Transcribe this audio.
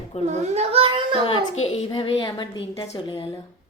করব। তো আজকে এইভাবেই আমার দিনটা চলে গেল।